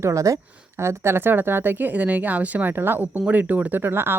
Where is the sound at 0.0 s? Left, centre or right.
Right.